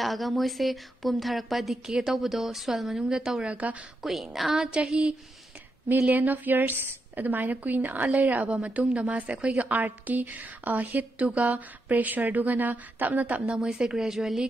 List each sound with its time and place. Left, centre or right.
0.0 s a woman's voice: centre
3.4 s speech: right
4.0 s a woman's voice: centre
4.6 s a sound: right
6.0 s a woman's voice: right
13.6 s a woman's voice: centre